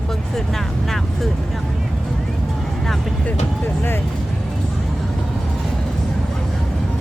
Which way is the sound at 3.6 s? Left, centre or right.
Left.